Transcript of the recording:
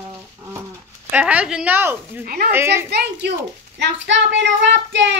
It has a note. I know, it says thank you. Now stop interrupting.